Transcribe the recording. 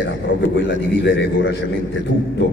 Era proprio quella di vivere voracemente tutto.